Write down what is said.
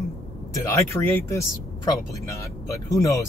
Did I create this? Probably not, but who knows?